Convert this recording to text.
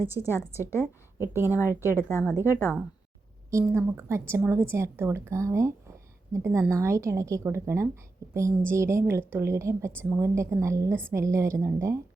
ചതച്ചിട്ട് ഇട്ടിങ്ങനെ വഴറ്റിയെടുത്താൽ മതി കേട്ടോ. ഇനി നമുക്ക് പച്ചമുളക് ചേർത്ത് കൊടുക്കാവേ. എന്നിട്ട് നന്നായിട്ട് ഇളക്കി കൊടുക്കണം. ഇപ്പോൾ ഇഞ്ചിയുടെയും വെളുത്തുള്ളിയുടെയും പച്ചമുളകിന്റെയൊക്കെ നല്ല സ്മെല്ല് വരുന്നുണ്ട്.